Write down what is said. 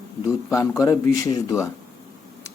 দুধ পান করে বিশেষ দোয়া।